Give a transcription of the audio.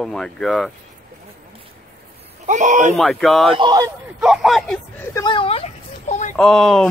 Oh my gosh. I'm on! Oh my god. I'm on! Guys! Am I on? Oh my Oh.